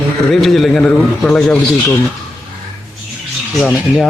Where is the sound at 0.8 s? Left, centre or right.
Centre.